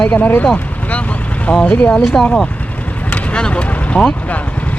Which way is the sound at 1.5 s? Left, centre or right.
Left.